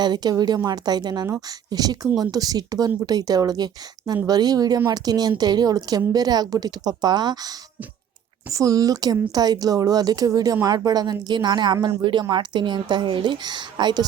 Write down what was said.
ಅದಕ್ಕೆ ವೀಡಿಯೋ ಮಾಡ್ತಾಯಿದ್ದೆ ನಾನು. ಯಶಿಕಂಗಂತೂ ಸಿಟ್ಟು ಬಂದ್ಬಿಟ್ಟೈತೆ ಅವಳಿಗೆ. ನಾನು ಬರೀ ವೀಡಿಯೋ ಮಾಡ್ತೀನಿ ಅಂತ ಹೇಳಿ ಅವಳು ಕೆಮ್ಮು ಬೇರೆ ಆಗ್ಬಿಟ್ಟಿತ್ತು ಪಾಪ, ಫುಲ್ಲು ಕೆಮ್ತಾ ಇದ್ಲು ಅವಳು. ಅದಕ್ಕೆ ವೀಡಿಯೋ ಮಾಡಬೇಡ ನನಗೆ, ನಾನೇ ಆಮೇಲೆ ವೀಡಿಯೋ ಮಾಡ್ತೀನಿ ಅಂತ ಹೇಳಿ ಆಯಿತು.